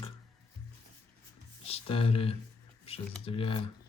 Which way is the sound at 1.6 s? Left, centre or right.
Centre.